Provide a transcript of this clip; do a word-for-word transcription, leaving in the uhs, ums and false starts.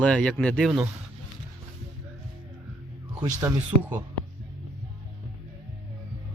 Але, як не дивно, хоч там і сухо,